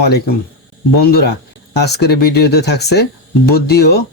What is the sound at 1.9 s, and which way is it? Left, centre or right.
Speech, left.